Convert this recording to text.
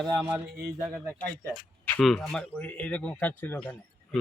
আমার এই জায়গাটা কাইতে আমার ওই এইরকম খাচ্ছিল ওখানে।